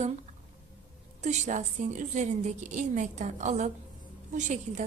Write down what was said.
Dış lastiğin üzerindeki ilmekten alıp bu şekilde.